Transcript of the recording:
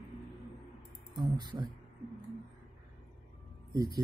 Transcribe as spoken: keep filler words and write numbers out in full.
Vamos a... Y